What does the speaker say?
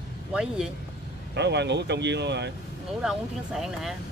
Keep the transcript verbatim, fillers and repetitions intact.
Quấy gì vậy? Tối qua ngủ ở công viên luôn rồi. Ngủ đâu, ngủ trên khách sạn nè.